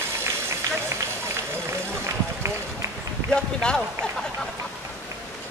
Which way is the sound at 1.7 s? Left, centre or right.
Right.